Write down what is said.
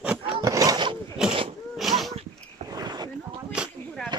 Că nu pui în gura.